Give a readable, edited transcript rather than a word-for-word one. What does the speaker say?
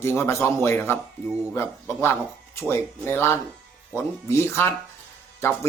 ริงๆก็มาซ้อมมวยนะครับ อยู่แบบว่างๆก็ช่วยในร้านขนหวีคัด จับหวี